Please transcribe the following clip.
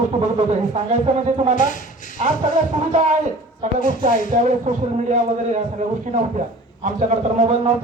गोष्टी बघत होतो. हे सांगायचं म्हणजे तुम्हाला आज सगळ्या सुविधा आहेत, सगळ्या गोष्टी आहेत. त्यावेळेस सोशल मीडिया वगैरे या सगळ्या गोष्टी नव्हत्या. आमच्याकडे तर मोबाईल नव्हता.